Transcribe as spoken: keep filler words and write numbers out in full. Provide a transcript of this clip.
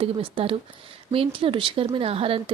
అధిగమిస్తారు. మీ ఇంట్లో రుచికరమైన ఆహారాన్ని.